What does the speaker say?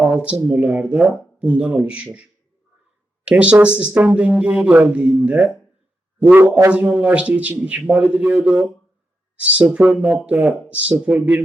6 molar da bundan oluşur. Gençler, sistem dengeye geldiğinde bu az iyonlaştığı için ihmal ediliyordu. 0.01.